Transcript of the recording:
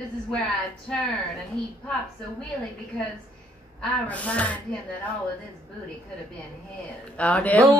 This is where I turn and he pops a wheelie because I remind him that all of this booty could have been his. Oh, that